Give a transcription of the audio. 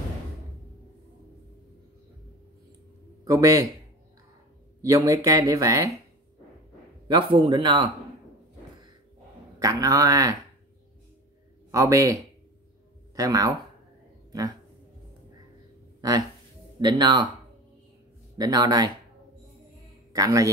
Câu B, dùng eke để vẽ góc vuông đỉnh O, cạnh OA, OB theo mẫu. Nè. Đây, đỉnh O đây, cạnh là gì?